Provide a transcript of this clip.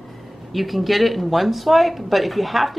You can get it in one swipe, but if you have to